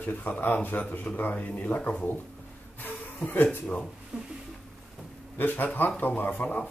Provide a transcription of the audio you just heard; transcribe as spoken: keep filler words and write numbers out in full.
Je het gaat aanzetten zodra je je niet lekker voelt. Weet je wel. Dus het hangt er maar vanaf.